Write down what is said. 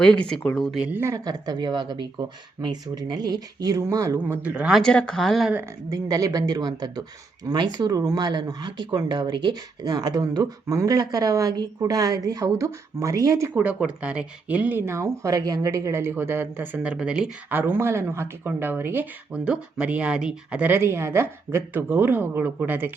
ಉಪಯೋಗಿಸಿಕೊಳ್ಳುವುದು ಎಲ್ಲರ ಕರ್ತವ್ಯವಾಗಬೇಕು. ಮೈಸೂರಿನಲ್ಲಿ ಈ ರುಮಾಲು ಮೊದಲು ರಾಜರ ಕಾಲದಿಂದಲೇ ಬಂದಿರುವಂಥದ್ದು. ಮೈಸೂರು ರುಮಾಲನ್ನು ಹಾಕಿಕೊಂಡವರಿಗೆ ಅದೊಂದು ಮಂಗಳಕರವಾಗಿ ಕೂಡ ಇದೆ, ಹೌದು, ಮರ್ಯಾದೆ ಕೂಡ ಕೊಡ್ತಾರೆ. ಎಲ್ಲಿ ನಾವು ಹೊರಗೆ ಅಂಗಡಿಗಳಲ್ಲಿ ಹೋದಂಥ ಸಂದರ್ಭದಲ್ಲಿ ಆ ರುಮಾಲನ್ನು ಹಾಕಿಕೊಂಡವರಿಗೆ ಒಂದು ಮರ್ಯಾದೆ, ಅದರದೇ ಆದ ಗತ್ತು ಗೌರವಗಳು ಕೂಡ ಅದಕ್ಕೆ.